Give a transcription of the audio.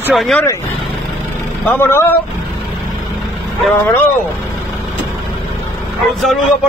Señores, vámonos. Que vámonos. Un saludo por